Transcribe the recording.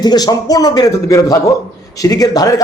থেকে সম্পূর্ণ বিরত থাকো, শিরিকের ধারের।